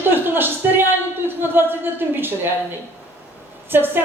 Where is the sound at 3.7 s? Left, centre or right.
Right.